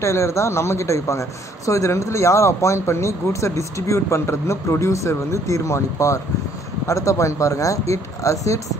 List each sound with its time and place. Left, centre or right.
0.0 s speech: left